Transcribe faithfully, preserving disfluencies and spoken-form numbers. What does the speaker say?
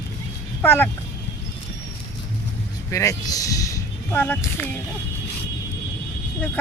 ಪಾಲಕ್. Spinach. ಪಾಲಕ್ seed ಇದು.